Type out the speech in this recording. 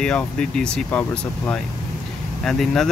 Of the DC power supply. And the another